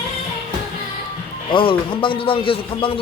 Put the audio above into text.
한 방 두 방 계속 한 방.